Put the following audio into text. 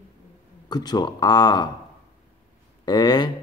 그쵸. 아, 에,